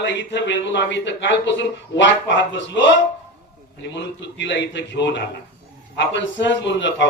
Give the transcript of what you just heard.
इथं मिळेल म्हणून आम्ही इथं कालपासून वाट पाहत बसलो आणि म्हणून तू तिला इथं घेऊन आला. आपण सहज म्हणून जातो.